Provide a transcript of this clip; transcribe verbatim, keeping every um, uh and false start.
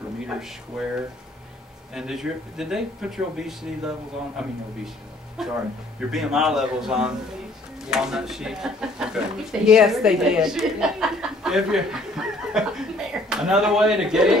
Per meter square. And did your, did they put your obesity levels on? I mean, your obesity levels, sorry. Your B M I levels on, on that sheet? Okay. Yes, they did. If you, another way to gauge.